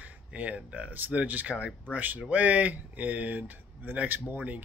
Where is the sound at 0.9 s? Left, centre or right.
Right.